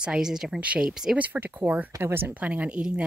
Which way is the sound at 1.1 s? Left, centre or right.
Right.